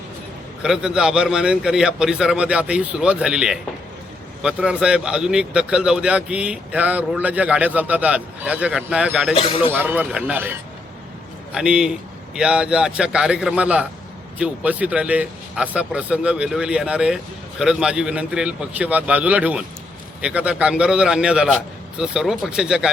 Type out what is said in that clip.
खरंच त्यांचा आभार मानेन, कारण ह्या परिसरामध्ये आता ही सुरुवात झालेली आहे. पत्रकार साहेब, अजून एक दखल जाऊ द्या की ह्या रोडला ज्या गाड्या चालतात आज, ह्या ज्या घटना ह्या गाड्यांच्या मुलं वारंवार घडणार आहे. आणि या ज्या आजच्या कार्यक्रमाला जे उपस्थित राहिले, असा प्रसंग वेळोवेळी येणार आहे. खरंच माझी विनंती राहील, पक्षपात बाजूला ठेवून एखादा कामगारावर जर अन्याय झाला तर सर्व पक्षाच्या.